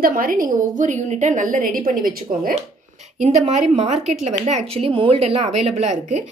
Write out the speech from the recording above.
இந்த மாதிரி நீங்கள் ஒவ்வொரு யூனிட்டாக நல்லா ரெடி பண்ணி வச்சுக்கோங்க. இந்த மாதிரி மார்க்கெட்டில் வந்து ஆக்சுவலி மோல்டெல்லாம் அவைலபிளாக இருக்குது.